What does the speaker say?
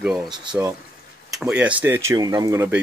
goes. So, but yeah, stay tuned. I'm going to be